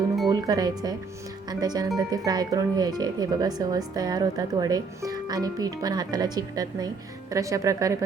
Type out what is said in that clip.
Hole करायचं आहे आणि त्याच्यानंतर ते फ्राय करून घ्यायचे आहेत. हे बघा, सहज तयार होतात वडे आणि पीठ पण हाताला चिकटत नाही. तर अशा प्रकारे.